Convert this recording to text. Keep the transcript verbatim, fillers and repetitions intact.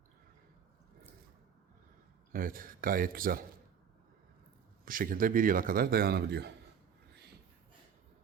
Evet, gayet güzel. Bu şekilde bir yıla kadar dayanabiliyor.